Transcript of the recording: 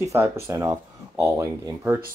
65% off all in-game purchases.